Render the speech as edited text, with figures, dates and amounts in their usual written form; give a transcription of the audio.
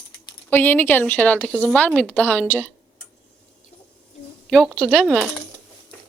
O yeni gelmiş herhalde kızım. Var mıydı daha önce? Yoktu değil mi?